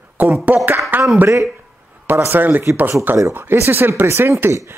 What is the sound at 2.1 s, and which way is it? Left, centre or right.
Speech, right.